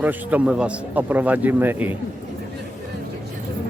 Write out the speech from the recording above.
Prosić, to my Was oprowadzimy i.